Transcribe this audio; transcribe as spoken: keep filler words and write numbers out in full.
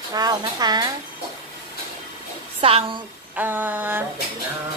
ข้าวนะคะ สั่งเอ่อ